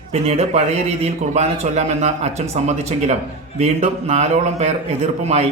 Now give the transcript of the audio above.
പിന്നീട് പഴയ രീതിയിൽ കുർബാന ചൊല്ലാമെന്ന് അച്ഛൻ സമ്മതിച്ചെങ്കിലും വീണ്ടും 4ഓളം പേർ എതിർപ്പുമായി.